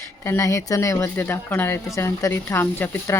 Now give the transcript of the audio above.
त्यांना हेच नैवेद्य दाखवणार आहे. त्याच्यानंतर इथं आमच्या पित्रां.